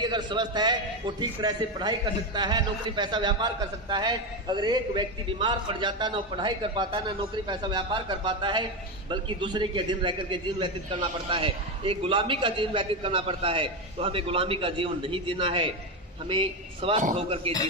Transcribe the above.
अगर स्वस्थ है वो ठीक तरह से पढ़ाई कर सकता है, नौकरी पैसा व्यापार कर सकता है। अगर एक व्यक्ति बीमार पड़ जाता है, ना पढ़ाई कर पाता है, ना नौकरी पैसा व्यापार कर पाता है, बल्कि दूसरे के अधीन रह करके जीवन व्यतीत करना पड़ता है, एक गुलामी का जीवन व्यतीत करना पड़ता है। तो हमें गुलामी का जीवन नहीं जीना है, हमें स्वस्थ होकर के जीना।